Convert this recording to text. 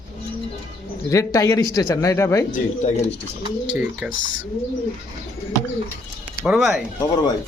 Red tiger stretcher না এটা ভাই? জি, টাইগার স্টেশন। ঠিক আছে বড় ভাই। খবর ভাই।